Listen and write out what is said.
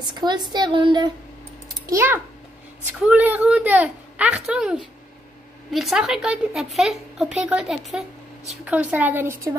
Das coolste Runde. Ja, das coole Runde. Achtung! Willst du auch einen goldenen Äpfel? OP Goldäpfel? Ich bekomme es leider nicht über.